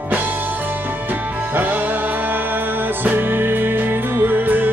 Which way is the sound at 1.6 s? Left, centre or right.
Right.